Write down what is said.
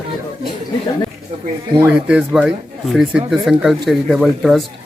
હું હિતેશભાઈ, શ્રી સિદ્ધ સંકલ્પ ચેરિટેબલ ટ્રસ્ટ.